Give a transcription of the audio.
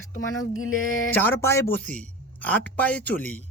মানুষ গিলে। চার পায়ে বসি, আট পায়ে চলি।